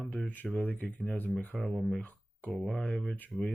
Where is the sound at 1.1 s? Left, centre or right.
Left.